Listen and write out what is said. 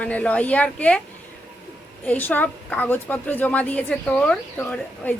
মানে লয়ারকে এইসব কাগজপত্র জমা দিয়েছে তোর ওই।